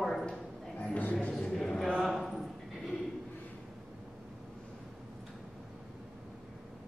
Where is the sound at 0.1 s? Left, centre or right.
Centre.